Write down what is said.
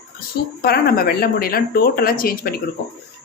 சூப்பராக நம்ம வெள்ளை முடியெல்லாம் டோட்டலாக சேஞ்ச் பண்ணி கொடுக்கும்.